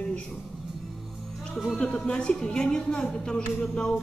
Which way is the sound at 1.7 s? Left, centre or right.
Centre.